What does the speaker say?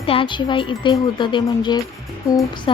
त्याशिवाय इथे होतं ते म्हणजे खूप.